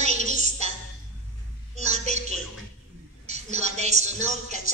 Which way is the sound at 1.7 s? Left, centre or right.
Centre.